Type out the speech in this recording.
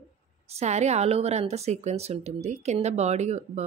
Sari all over అంతా sequence ఉంటుంది. కింద బాడీ.